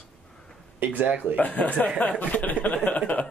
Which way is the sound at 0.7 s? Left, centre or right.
Right.